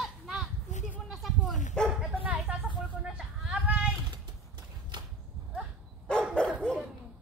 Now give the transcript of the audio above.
Na, hindi mo nasapol. Ito na, isasapul ko na siya. Aray!